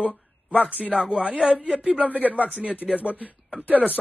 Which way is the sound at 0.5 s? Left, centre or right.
Right.